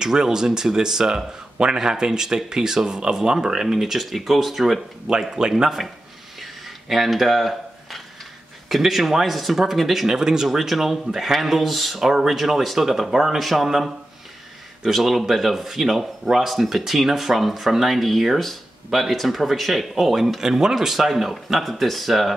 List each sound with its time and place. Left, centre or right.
0.0 s speech: right
4.0 s speech: centre
6.4 s a sound: centre
8.6 s speech: centre
10.0 s speech: centre
12.0 s speech: centre
15.0 s speech: centre
20.3 s speech: centre